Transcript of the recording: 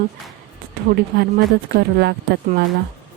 तर थोडीफार मदत करू लागतात मला.